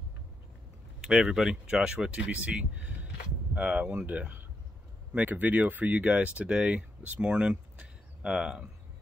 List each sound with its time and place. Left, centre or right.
1.0 s speech: centre